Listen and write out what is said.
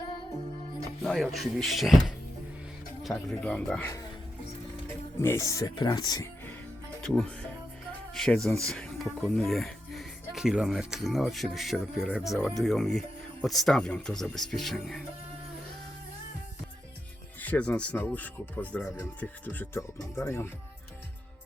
No i oczywiście tak wygląda miejsce pracy. Tu siedząc pokonuję kilometry. No oczywiście dopiero jak załadują i odstawią to zabezpieczenie. Siedząc na łóżku pozdrawiam tych, którzy to oglądają.